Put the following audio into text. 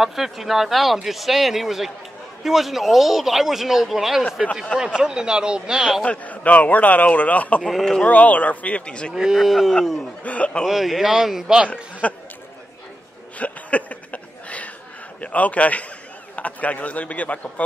I'm 59 now. I'm just saying he wasn't old. I wasn't old when I was 54. I'm certainly not old now. No, we're not old at all. Because we're all in our 50s here. No. Oh, We're young bucks. Yeah, okay. Let me get my composure.